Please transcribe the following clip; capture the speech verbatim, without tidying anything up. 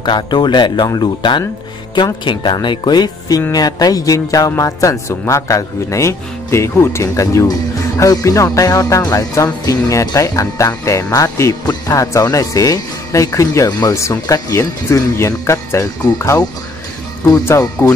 กาโตและลองหลู่ตันก้องเข่งต่างในก้อยฟิงแงใต้ยืนยาวมาจั่นสูงมากกาหือไหนเตหู้ถึงกันอยู่เฮาพี่น้องใต้เฮาตั้งหลายจอมฟิงแงใต้อันต่างแต่มาตีพุทธาเจ้าในเสในขึ้นเหย่อเมื่อสูงกัดเย็นจืนเย็นกัดใจกูเขา กูเจ้ากู